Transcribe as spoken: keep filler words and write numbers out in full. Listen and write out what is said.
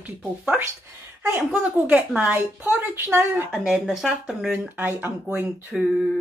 People first. Right, I'm gonna go get my porridge now, and then this afternoon I am going to